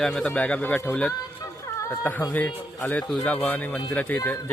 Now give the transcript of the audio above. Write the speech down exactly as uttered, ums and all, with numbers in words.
आम्ही आता बॅगा बिगा ठेवल्यात. आता आम्ही आलोय तुळजाभवानी मंदिराच्या इथे.